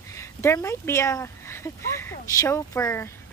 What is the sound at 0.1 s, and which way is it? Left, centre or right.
Speech, centre.